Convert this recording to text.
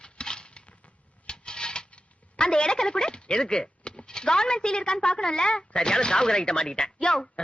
அந்த இடக்கல கூட. எதுக்கு? கவர்மெண்ட் சீல் இருக்கான்னு பாக்கணும்ல. சரியான சாவுகிட்ட மாட்டிக்கிட்டேன். யோ.